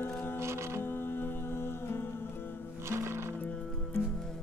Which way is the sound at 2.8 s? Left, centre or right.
Right.